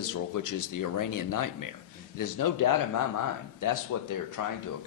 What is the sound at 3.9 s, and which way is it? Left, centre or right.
Speech, left.